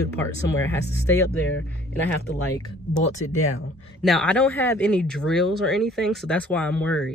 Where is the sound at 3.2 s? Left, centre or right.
Left.